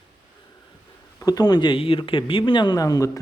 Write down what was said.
보통은 이제 이렇게 미분양 난 것들.